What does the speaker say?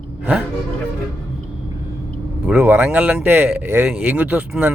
ఇప్పుడు వరంగల్ అంటే ఏం గుర్తొస్తుందని?